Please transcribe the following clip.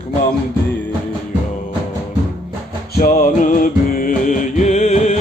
Çıkmam diyor. Şanı büyük.